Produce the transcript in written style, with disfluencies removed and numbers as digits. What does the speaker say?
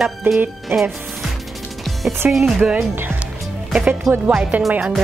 Update if it's really good, if it would whiten my under.